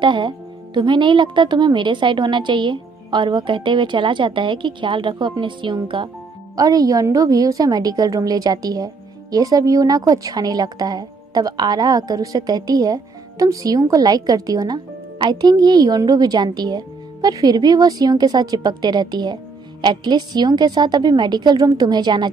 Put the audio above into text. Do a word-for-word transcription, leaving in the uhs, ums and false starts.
है, तुम्हें नहीं लगता तुम्हें मेरे साइड होना चाहिए? और वह कहते हुए चला जाता है कि ख्याल रखो अपने सियुंग का। और योंडू भी उसे मेडिकल रूम ले जाती है। ये सब यूना को अच्छा नहीं लगता है। तब आरा आकर उसे कहती है, तुम सियुंग को लाइक करती हो ना? I think ये योंडू भी जानती है, पर फिर भी वह सियुंग के साथ चिपकते रहती है। एटलीस्ट सियुंग के साथ अभी मेडिकल रूम तुम्हें जाना।